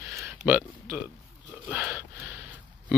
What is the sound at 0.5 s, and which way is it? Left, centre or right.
Speech, right.